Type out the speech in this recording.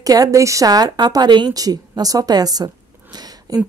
Quer deixar aparente na sua peça.